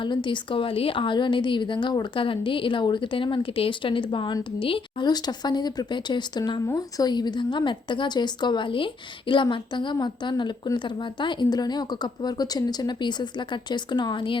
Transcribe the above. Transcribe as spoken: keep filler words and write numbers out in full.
ఆలుని తీసుకోవాలి. ఆలు అనేది ఈ విధంగా ఉడకాలండి. ఇలా ఉడికితేనే మనకి టేస్ట్ అనేది బాగుంటుంది. ఆలు స్టఫ్ అనేది ప్రిపేర్ చేస్తున్నాము. సో ఈ విధంగా మెత్తగా చేసుకోవాలి. ఇలా మెత్తగా మొత్తం నలుపుకున్న తర్వాత ఇందులోనే ఒక కప్పు వరకు చిన్న చిన్న పీసెస్లా కట్ చేసుకున్న ఆనియన్.